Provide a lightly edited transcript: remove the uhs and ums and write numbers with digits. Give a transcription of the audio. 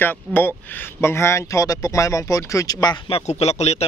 ការបកបង្ហាញថតឲ្យពុកម៉ែបងប្អូនឃើញច្បាស់បាទគ្រប់ក្លុកកលៀត។